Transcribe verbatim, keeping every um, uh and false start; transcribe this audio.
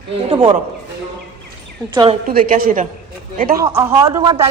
এটা বড়, চলো একটু দেখে আসি। এটা এটা হল রুম আর।